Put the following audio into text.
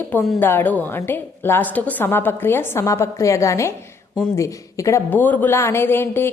పొందాడు అంటే లాస్ట్కు సమాపక్రియగానే ఉంది. ఇక్కడ బూర్గుల అనేది ఏంటి?